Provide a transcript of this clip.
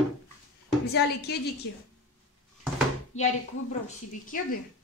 Взяли кедики. Ярик выбрал себе кеды.